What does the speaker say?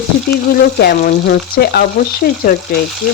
রেসিপিগুলো কেমন হচ্ছে অবশ্যই ছোট্ট একটি।